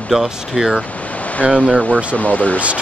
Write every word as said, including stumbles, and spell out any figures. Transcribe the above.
Dust here, and there were some others.